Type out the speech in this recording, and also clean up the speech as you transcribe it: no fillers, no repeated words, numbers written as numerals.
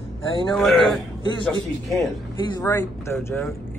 Now, you know what, though? Just these cans. He's right, though, Joe.